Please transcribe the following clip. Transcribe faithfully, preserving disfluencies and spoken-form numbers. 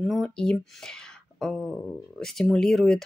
Но и э, стимулирует.